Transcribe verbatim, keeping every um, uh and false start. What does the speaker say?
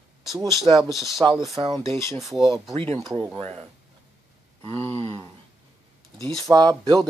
To establish a solid foundation for a breeding program. Mm. These five building